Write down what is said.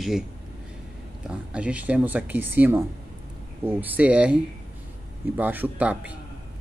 Tá? A gente temos aqui em cima o CR, embaixo o TAP.